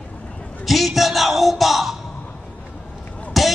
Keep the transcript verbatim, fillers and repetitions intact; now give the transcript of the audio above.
Kita nak ubah.